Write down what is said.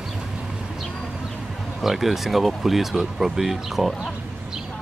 Well, I guess the Singapore police would probably call.